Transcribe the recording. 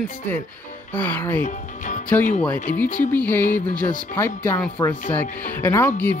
Instant. Alright, I'll tell you what, if you two behave and just pipe down for a sec, and I'll give